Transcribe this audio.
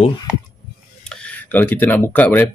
Kalau kita nak buka.